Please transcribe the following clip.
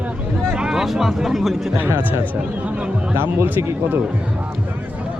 10-5 দাম বলছে। আচ্ছা আচ্ছা, দাম বলছে কি কত?